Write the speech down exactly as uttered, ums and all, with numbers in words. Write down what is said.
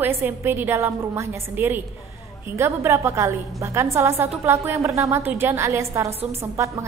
S M P di dalam rumahnya sendiri. Hingga beberapa kali, bahkan salah satu pelaku yang bernama Tujan alias Tarsum sempat